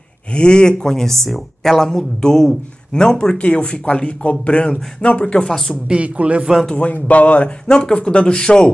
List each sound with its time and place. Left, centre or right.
0.3 s speech: centre
5.4 s speech: centre
5.9 s a man's voice: right
6.7 s speech: left
7.6 s speech: centre